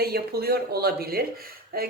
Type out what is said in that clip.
Yapılıyor olabilir.